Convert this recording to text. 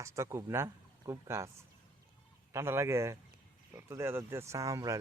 কাজটা খুব না, খুব কাজ ঠান্ডা লাগে। তোর তো দেখা যাচ্ছে চামড়া।